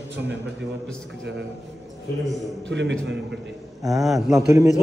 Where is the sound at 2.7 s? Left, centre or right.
Right.